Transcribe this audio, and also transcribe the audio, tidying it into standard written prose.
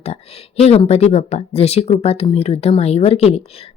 हे गणपती बाप्पा, जशी कृपा तुम्ही वृद्ध माईवर केली.